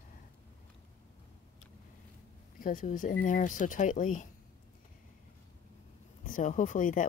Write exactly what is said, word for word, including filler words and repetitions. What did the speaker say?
because it was in there so tightly. So hopefully that